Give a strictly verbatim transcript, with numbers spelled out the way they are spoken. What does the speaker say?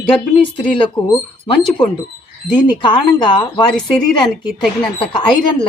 గర్భిణీ స్త్రీలకు మంచి పండు. దీని కారణంగా వారి శరీరానికి తగినంత ఐరన్.